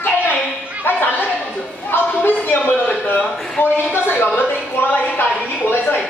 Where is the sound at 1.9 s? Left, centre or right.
Left.